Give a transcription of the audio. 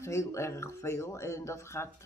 Heel erg veel en dat gaat.